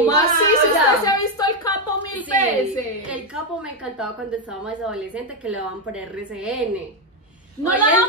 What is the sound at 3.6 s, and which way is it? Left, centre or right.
A woman's voice, centre.